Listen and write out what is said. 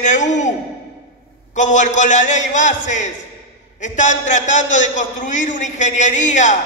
DNU, como con la ley Bases, están tratando de construir una ingeniería.